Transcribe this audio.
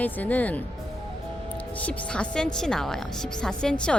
사이즈는 14cm 나와요. 14cm.